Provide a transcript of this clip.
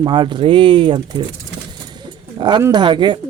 ಮಾಡಿರಿ ಅಂಥೇಳಿ. ಅಂದ ಹಾಗೆ.